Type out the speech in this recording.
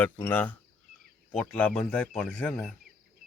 તુના પોટલા બંધાય પણ છે ને.